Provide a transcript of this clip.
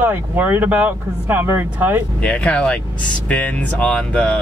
Like worried about because it's not very tight. Yeah, it kind of like spins on the